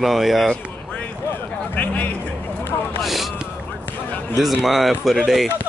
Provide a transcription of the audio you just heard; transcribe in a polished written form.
On, y'all. This is mine for today.